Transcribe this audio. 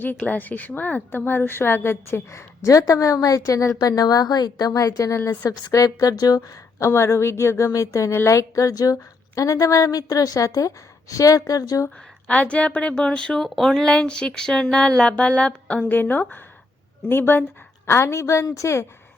ક્લાસીસમાં તમારું સ્વાગત છે. જો તમે અમારી ચેનલ પર નવા હોય તો અમારી ચેનલને સબસ્ક્રાઈબ કરજો, અમારો વિડીયો ગમે તો એને લાઈક કરજો અને તમારા મિત્રો સાથે શેર કરજો. આજે આપણે ભણશું ઓનલાઈન શિક્ષણના લાભાલાભ અંગેનો નિબંધ. આ નિબંધ છે.